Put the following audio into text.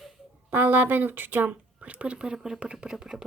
Vallahi ben uçacağım. Pır pır pır pır pır pır pır.